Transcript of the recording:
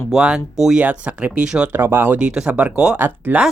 Buwan, puyat, sakripisyo, trabaho dito sa barko at last.